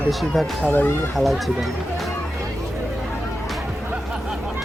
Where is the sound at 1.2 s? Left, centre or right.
Centre.